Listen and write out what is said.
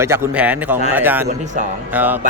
จากขุนแผนของอาจารย์ วันที่สอง เอ่อ